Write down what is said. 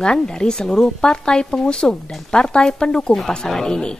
Dari seluruh partai pengusung dan partai pendukung pasangan ini.